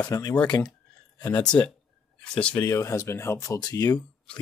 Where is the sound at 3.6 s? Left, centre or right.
Left.